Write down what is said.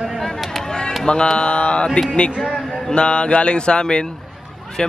Mga teknik na galing sa amin.